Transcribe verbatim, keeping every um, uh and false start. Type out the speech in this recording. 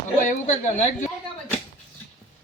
હવે એવું કંઈક નાખજો.